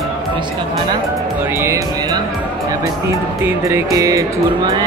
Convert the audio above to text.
क्रिश का खाना और ये मेरा। यहाँ पे तीन तरह के चूरमा है।